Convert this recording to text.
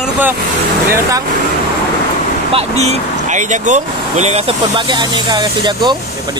Jangan lupa boleh datang Pak D Air Jagung. Boleh rasa pelbagai aneka rasa jagung daripada